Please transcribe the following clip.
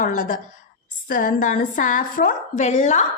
ഉള്ളത്. എന്താണ്? സാഫ്രോൺ, വെള്ള.